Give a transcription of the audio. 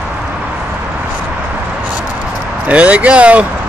There they go.